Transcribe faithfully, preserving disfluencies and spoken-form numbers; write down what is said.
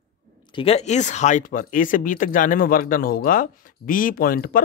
ठीक है, इस हाइट पर ए से बी तक जाने में वर्क डन होगा बी पॉइंट पर।